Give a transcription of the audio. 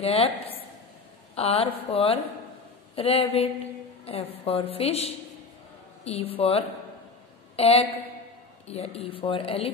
Grapes, R for rabbit, F for fish, E for egg या E for elephant.